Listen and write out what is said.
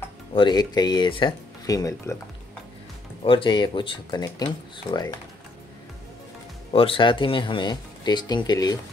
और एक चाहिए ऐसा फीमेल प्लग, और चाहिए कुछ कनेक्टिंग वायर। और साथ ही में हमें टेस्टिंग के लिए।